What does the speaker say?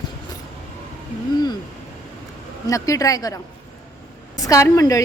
नक्की ट्राय करा. नमस्कार मंडळी.